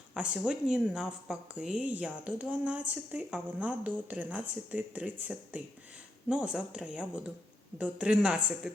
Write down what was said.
А сьогодні навпаки, я до 12, а вона до 13:30. Ну, а завтра я буду до 13.